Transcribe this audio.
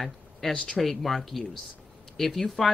as trademark use. If you file